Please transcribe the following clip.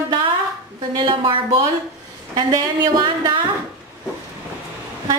The vanilla marble. And then you want the